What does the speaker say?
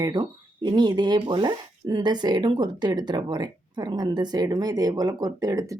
ஆகிடும். இனி இதே போல் இந்த சைடும் கொறுத்து எடுத்துட போகிறேன். பாருங்கள், இந்த சைடுமே இதே போல் கொறுத்து எடுத்துட்டு.